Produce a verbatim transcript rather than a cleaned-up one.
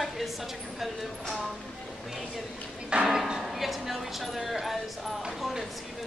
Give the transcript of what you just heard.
Is such a competitive um, league, and you get to know each other as uh, opponents even.